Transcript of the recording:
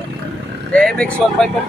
TMX 155.